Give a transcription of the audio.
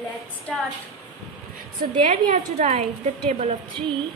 Let's start. So there we have to write the table of 3.